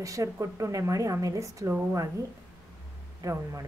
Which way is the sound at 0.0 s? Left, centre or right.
Right.